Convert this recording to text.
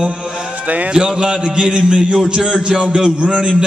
If y'all like to get him in your church, y'all go run him down.